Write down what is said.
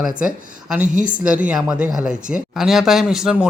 घालायचं आहे आणि ही स्लरी यामध्ये घालायची आहे. आणि आता हे मिश्रण.